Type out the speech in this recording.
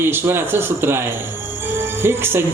ईश्वराचं सूत्र आहे. हे.